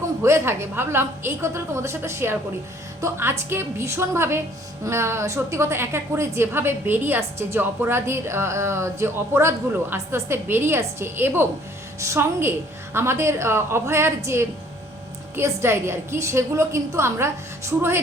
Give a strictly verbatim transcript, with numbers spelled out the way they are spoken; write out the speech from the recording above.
হয়ে থাকে। ভাবলাম এই কথাটা তোমাদের সাথে শেয়ার করি। তো আজকে ভীষণভাবে সত্যি কথা এক এক করে যেভাবে বেরিয়ে আসছে, যে অপরাধীর যে অপরাধগুলো আস্তে আস্তে বেরিয়ে আসছে, এবং সঙ্গে আমাদের অভয়ার যে কেস ডায়েরি আর কি, সেগুলো কিন্তু আমরা শুরু হয়ে।